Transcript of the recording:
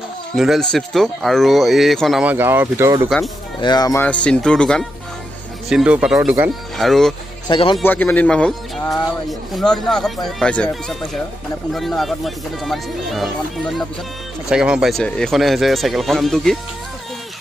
Noodle চিপছটো। আৰু এইখন আমাৰ গাঁৱৰ ভিতৰৰ দোকান, এয়া আমাৰ চিন্টুৰ দোকান, চিন্টু পাটৰ দোকান। আৰু চাইকেলখন পোৱা কিমান দিনমান হ'ল? 15 দিনৰ আগত পাইছে। পিছত পাইছে আৰু মানে 15 দিনৰ আগত মই টিকেটটো জমা দিছোঁ, বৰ্তমান 15 দিনৰ পিছত চাইকেলখন পাইছে। এইখনে হৈছে চাইকেলখন। নামটো কি?